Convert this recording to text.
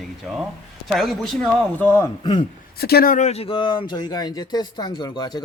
얘기죠. 자, 여기 보시면 우선 스캐너를 지금 저희가 이제 테스트한 결과 제가